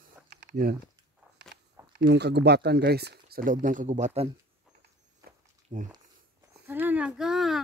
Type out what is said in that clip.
Yan. Yung kagubatan guys, sa loob ng kagubatan. Yan. Tara na ga.